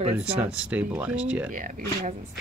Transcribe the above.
But it's not stabilized yet. Yeah, because it hasn't.